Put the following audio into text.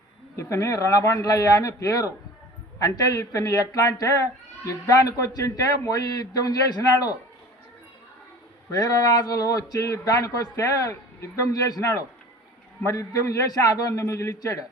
ఇతని రణబండ్లయ్య అని పేరు. అంటే ఇతని ఎట్లా అంటే యుద్ధానికి వచ్చింటే పోయి యుద్ధం చేసినాడు. వీరరాజులు వచ్చి యుద్ధానికి వస్తే యుద్ధం చేసినాడు. మరి యుద్ధం చేసి ఆదోన్ని మిగిలిచ్చాడు.